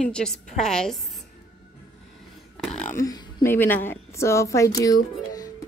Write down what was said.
Just press. Maybe not. So if I do